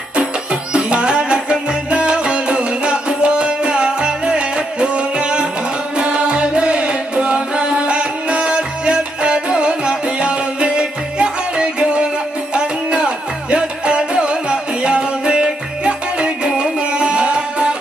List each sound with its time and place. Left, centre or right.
0.1 s music: right